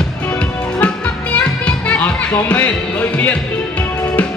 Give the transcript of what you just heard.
អត់សុំទេលុយមាន។